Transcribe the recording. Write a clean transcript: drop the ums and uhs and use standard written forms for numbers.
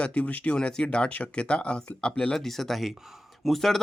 अतिवृष्टी होण्याची दाट शक्यता आपल्याला दिसत आहे. मुसळधार.